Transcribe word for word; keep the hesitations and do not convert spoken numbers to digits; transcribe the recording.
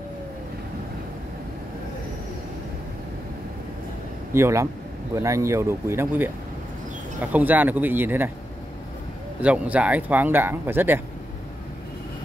Nhiều lắm, vườn anh nhiều đồ quý lắm quý vị. Và không gian này quý vị nhìn thế này, rộng rãi, thoáng đãng và rất đẹp.